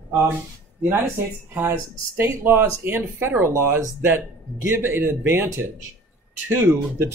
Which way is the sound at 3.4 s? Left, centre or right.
Right.